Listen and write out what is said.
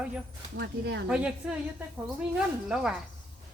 อยู่ งวดที่แล้วนะ ข่อยอยากซื้ออยู่แต่ข่อยบ่มีเงินแล้วว่ะ